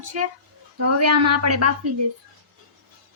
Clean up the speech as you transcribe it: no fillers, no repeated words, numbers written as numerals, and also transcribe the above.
છે. તો હવે આમાં આપણે બાફી લઈશું.